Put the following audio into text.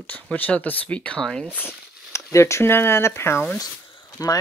Which are the sweet kinds. They're $2.99 a pound.